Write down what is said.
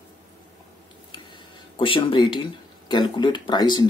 Question number 18, calculate price.